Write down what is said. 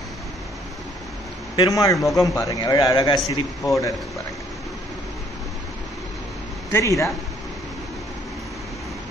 பெருமாள் முகம் பாருங்க, எவ்வளவு அழகா சிரிப்போட இருக்கு பாருங்க, தெரியுதா?